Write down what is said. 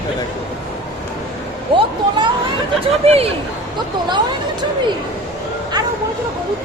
ও তোলা হয়ে গেছে ছবি, তো তোলা হয়ে গেছে ছবি। আর ও বলেছিল হলুদ।